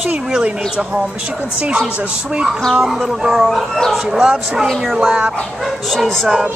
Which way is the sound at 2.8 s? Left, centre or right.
Centre.